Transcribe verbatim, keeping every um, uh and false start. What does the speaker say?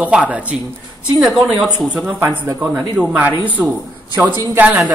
化的茎。茎的功能有储存跟繁殖的功能，例如马铃薯、球茎甘蓝的。